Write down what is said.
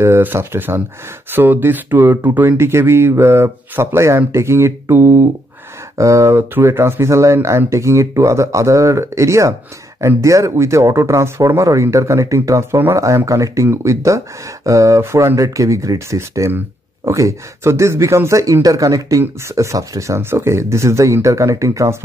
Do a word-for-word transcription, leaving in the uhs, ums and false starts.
uh, substation. So this two twenty K V uh, supply, I am taking it to uh, through a transmission line, I am taking it to other other area, and there with a auto transformer or interconnecting transformer, I am connecting with the uh, four hundred K V grid system. Okay, so this becomes the interconnecting substations. Okay, this is the interconnecting transformer.